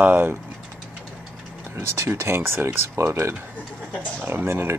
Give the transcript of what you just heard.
There's two tanks that exploded about a minute or